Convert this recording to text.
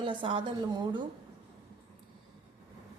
సాధనలు 3.